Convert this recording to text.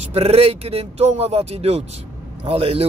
Spreken in tongen wat hij doet. Halleluja.